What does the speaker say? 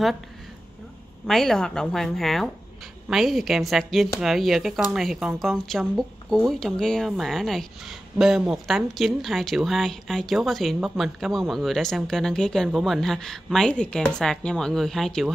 Hết. Máy là hoạt động hoàn hảo. Máy thì kèm sạc zin. Và bây giờ cái con này thì còn con trong bút cuối trong cái mã này B189 2,2 triệu. Ai chốt thì inbox mình. Cảm ơn mọi người đã xem kênh, đăng ký kênh của mình ha. Máy thì kèm sạc nha mọi người, 2,2 triệu.